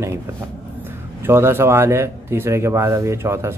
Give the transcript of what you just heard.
नहीं पता। चौथा सवाल है, तीसरे के बाद अब ये चौथा।